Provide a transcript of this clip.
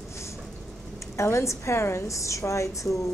Ellen's parents try to